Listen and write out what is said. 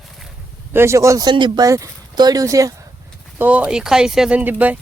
જોઈ શકો છો, સંદીપભાઈ તોડ્યું છે, તો એ ખાય છે સંદીપભાઈ.